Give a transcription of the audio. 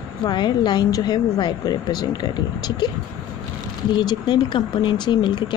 Wire line जो है वो वायर को रिप्रेजेंट कर रही है, ठीक है। ये जितने भी कंपोनेंट्स हैं मिलकर क्या